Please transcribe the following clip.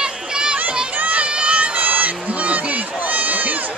Against.